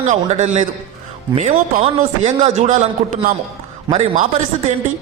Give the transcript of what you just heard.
ఉండడం లేదు. మేము పవన్ను సీఎంగా చూడాలనుకుంటున్నాము. మరి మా పరిస్థితి ఏంటి?